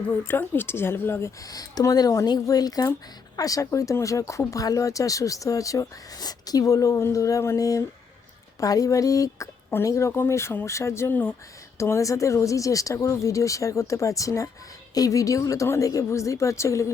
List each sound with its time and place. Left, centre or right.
0.3 s speech: left
1.5 s speech: left
11.8 s speech: left